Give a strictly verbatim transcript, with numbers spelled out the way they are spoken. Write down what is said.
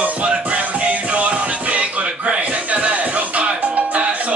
For the gram, but can you do it on the dick? For the gram, shake that ass, go viral. Ass so